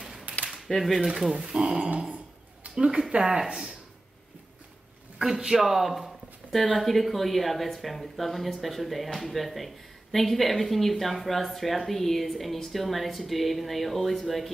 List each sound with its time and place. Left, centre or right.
0.7 s speech: centre
1.5 s speech: centre
2.6 s a sound: right
3.1 s speech: centre
5.2 s speech: centre